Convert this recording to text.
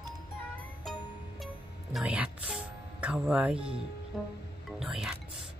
のやつ。かわいいのやつ。